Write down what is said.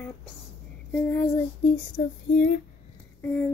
Apps. And it has like these stuff here, and.